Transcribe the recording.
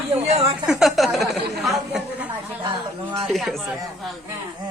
ঠিক আছে।